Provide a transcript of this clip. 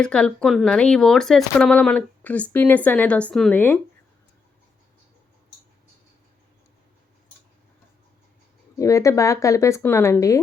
కలుపుకుంటున్నాను. ఈ ఓట్స్ వేసుకోవడం వల్ల మనకు క్రిస్పీనెస్ అనేది వస్తుంది. ఇవైతే బాగా కలిపేసుకున్నానండి.